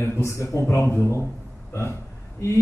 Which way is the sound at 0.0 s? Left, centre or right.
Left.